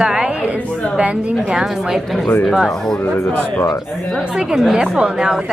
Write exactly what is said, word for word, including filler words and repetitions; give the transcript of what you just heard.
Guy is bending down and wiping his butt. Wait, you're not holding a good spot. It looks like a nipple now with